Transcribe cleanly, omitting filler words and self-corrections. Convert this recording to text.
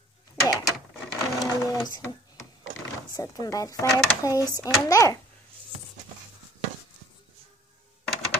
There. Now you guys can set them by the fireplace, and there.